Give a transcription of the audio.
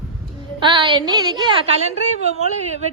ആ, എണ്ണി ഇരിക്കുക. കലണ്ടറിൽ മോള്.